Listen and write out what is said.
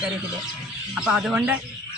ഇതിൽ. അപ്പോൾ അതുകൊണ്ട്.